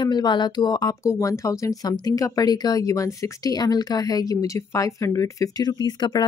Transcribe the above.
ml वाला तो आपको 1000 समथिंग का पड़ेगा। ये 160 ml का है, ये मुझे 550 रुपीज़ का पड़ा।